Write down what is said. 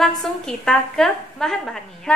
Langsung kita ke bahan-bahannya ya.